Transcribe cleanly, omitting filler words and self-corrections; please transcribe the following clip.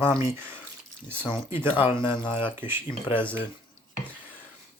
Są idealne na jakieś imprezy.